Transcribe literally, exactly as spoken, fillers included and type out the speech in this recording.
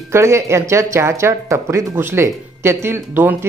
कळगे यांच्या चहाच्या टपरीत घुसले. त्यातील दोन तीन.